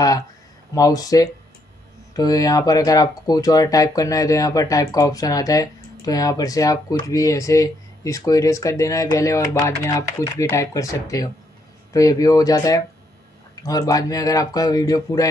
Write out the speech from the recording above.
Mouse से। तो यहाँ पर अगर आपको कुछ और टाइप करना है तो यहाँ पर टाइप का ऑप्शन आता है, तो यहाँ पर से आप कुछ भी ऐसे इसको इरेज कर देना है पहले और बाद में आप कुछ भी टाइप कर सकते हो। तो ये भी हो जाता है। और बाद में अगर आपका वीडियो पूरा